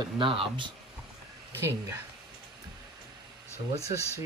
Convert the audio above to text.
Knobs King. So let's just see.